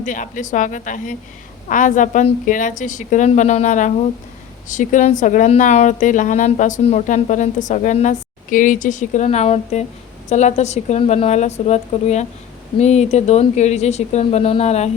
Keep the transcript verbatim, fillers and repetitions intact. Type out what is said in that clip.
आपले स्वागत आहे. आज आपण केळाचे शिकरण बनवणार आहोत. शिकरण सगळ्यांना आवडते, लहानांपासून मोठ्यांपर्यंत सगळ्यांनाच केळीचे शिकरण आवडते. चला तर शिकरण बनवायला सुरुवात करूया. मी इथे दोन केळीचे शिकरण बनवणार आहे.